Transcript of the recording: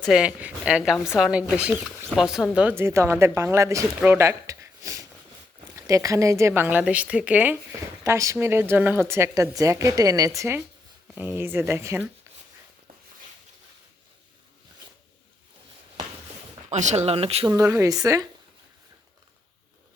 হচ্ছে গামছা অনেক বেশি পছন্দ, যেহেতু আমাদের বাংলাদেশি প্রোডাক্ট। এখানে যে বাংলাদেশ থেকে কাশ্মীরের জন্য হচ্ছে একটা জ্যাকেট এনেছে, এই যে দেখেন, মাশাআল্লাহ অনেক সুন্দর হয়েছে।